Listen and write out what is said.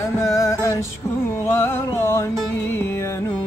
أشكو غرامي.